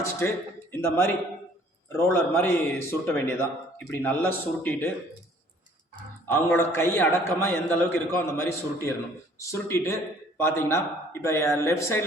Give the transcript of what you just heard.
வச்சுட்டு இந்த மாதிரி ரோலர் மாதிரி சுருட்ட வேண்டியதுதான். இப்படி நல்லா சுருட்டிட்டு அவங்களோட கை அடக்கமாக எந்த அளவுக்கு இருக்கோ அந்த மாதிரி சுருட்டிடணும். சுருட்டிட்டு பார்த்தீங்கன்னா இப்போ லெஃப்ட் சைடில்.